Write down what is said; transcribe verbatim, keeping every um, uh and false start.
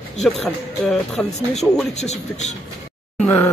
جا دخل دخل سميتو هو اللي اكتشف داك الشيء.